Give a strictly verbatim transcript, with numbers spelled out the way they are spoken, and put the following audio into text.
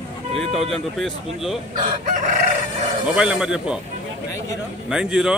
Three thousand rupees పుంజు. Mobile number చెప్పు. Nine zero.